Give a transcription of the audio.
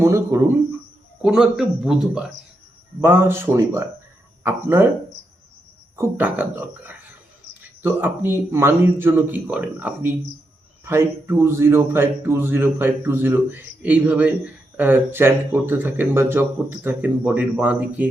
মনে করুন কোনো একটা বুধবার বা শনিবার আপনার খুব টাকার দরকার, তো আপনি মানির জন্য কি করেন? আপনি 520 520 520 এইভাবে চ্যান্ট করতে থাকেন বা জপ করতে থাকেন বডির বাঁ দিকে।